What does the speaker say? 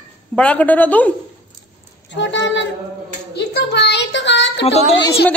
बड़ा कटोरा दूं? छोटा वाला। ये तो बड़ा, ये तो हाँ तो इसमें।